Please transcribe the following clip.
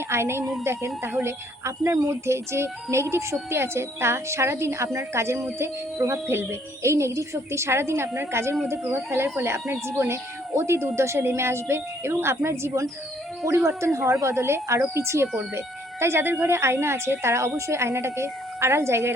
আয়নায় মুখ দেখেন, তাহলে আপনার মধ্যে যে নেগেটিভ শক্তি আছে তা সারাদিন আপনার কাজের মধ্যে প্রভাব ফেলবে। এই নেগেটিভ শক্তি সারাদিন আপনার কাজের মধ্যে প্রভাব ফেলার ফলে আপনার জীবনে অতি দুর্দশা নেমে আসবে এবং আপনার জীবন পরিবর্তন হওয়ার বদলে আরও পিছিয়ে পড়বে। তাই যাদের ঘরে আয়না আছে তারা অবশ্যই আয়নাটাকে আড়াল জায়গায়।